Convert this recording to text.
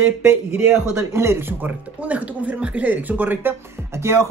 PYJ es la dirección correcta. Una vez que tú confirmas que es la dirección correcta, aquí abajo.